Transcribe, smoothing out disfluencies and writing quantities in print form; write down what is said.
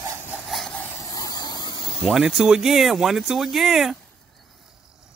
1 and 2 again. 1 and 2 again.